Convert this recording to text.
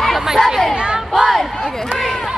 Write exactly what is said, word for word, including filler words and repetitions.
Seven, one, Okay.